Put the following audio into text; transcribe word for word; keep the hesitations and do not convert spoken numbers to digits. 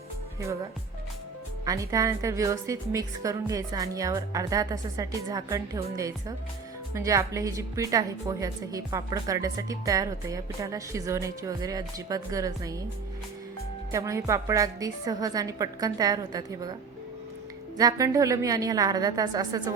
हे बघा, आणि त्यानंतर व्यवस्थित मिक्स करून घ्यायचं आणि यावर अर्धा तासासाठी झाकण ठेवून द्यायचं. म्हणजे आपलं हे जे पीठ आहे पोह्याचं, हे पापड करण्यासाठी तयार होतं. या पिठाला शिजवण्याची वगैरे अजिबात गरज नाही आहे, त्यामुळे हे पापड अगदी सहज आणि पटकन तयार होतात. हे बघा, झाकण ठेवलं मी आणि ह्याला अर्धा तास असंच.